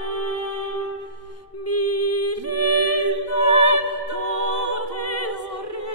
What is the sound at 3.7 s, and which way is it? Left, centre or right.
Music, right.